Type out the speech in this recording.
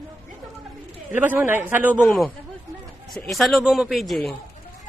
Ilabas mo na, isalubong mo. Isalubong mo, PJ.